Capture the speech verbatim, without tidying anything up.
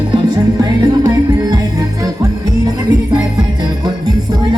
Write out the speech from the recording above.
กับฉันไปแล้วก็ไม่เป็นไรถ้าเจอคนดีแล้วก็ดีใจไปเจอคนที่สวย